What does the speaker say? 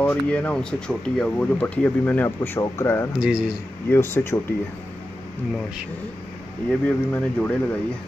और ये ना उनसे छोटी है, वो जो पट्टी अभी मैंने आपको शौक कराया ना, जी जी जी, ये उससे छोटी है। माशाअल्लाह। ये भी अभी मैंने जोड़े लगाई है।